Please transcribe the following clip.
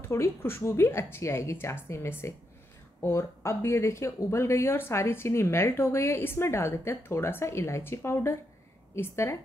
थोड़ी खुशबू भी अच्छी आएगी चाशनी में से। और अब ये देखिए उबल गई है और सारी चीनी मेल्ट हो गई है। इसमें डाल देते हैं थोड़ा सा इलायची पाउडर इस तरह।